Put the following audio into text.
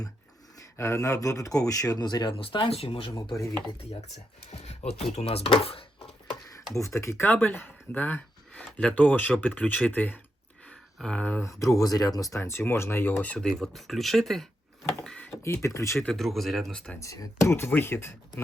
На додаткову ще одну зарядну станцію можемо перевірити, як це. От тут у нас був такий кабель, да, для того, щоб підключити другу зарядну станцію. Можна його сюди от включити і підключити другу зарядну станцію. Тут вихід.